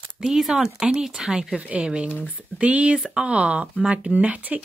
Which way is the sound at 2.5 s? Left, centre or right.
Right.